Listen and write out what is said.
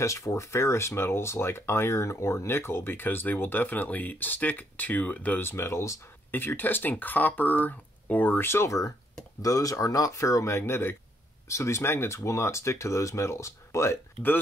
Test for ferrous metals like iron or nickel because they will definitely stick to those metals. If you're testing copper or silver, those are not ferromagnetic, so these magnets will not stick to those metals. But those